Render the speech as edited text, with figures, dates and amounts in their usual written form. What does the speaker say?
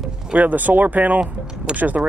We have the solar panel, which is the